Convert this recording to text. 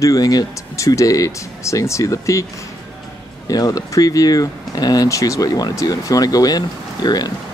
Doing it to date. So you can see the peak, the preview, and choose what you want to do. And if you want to go in, you're in.